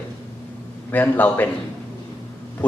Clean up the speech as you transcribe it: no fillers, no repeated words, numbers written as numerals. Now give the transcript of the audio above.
เพราะฉะนั้นเราเป็น ผู้